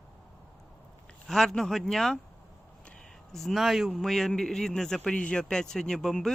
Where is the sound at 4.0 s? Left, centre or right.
Centre.